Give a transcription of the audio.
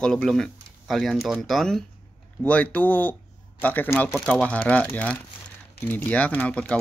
Kalau belum kalian tonton, gua itu pakai knalpot Kawahara ya. Ini dia knalpot